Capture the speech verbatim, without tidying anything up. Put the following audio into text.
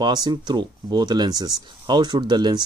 Passing through both lenses. How should the lens